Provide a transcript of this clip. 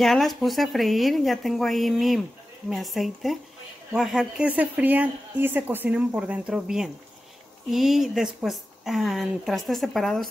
Ya las puse a freír, ya tengo ahí mi aceite. Voy a dejar que se frían y se cocinen por dentro bien. Y después en trastes separados.